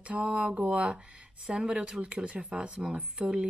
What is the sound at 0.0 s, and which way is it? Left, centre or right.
Speech, right.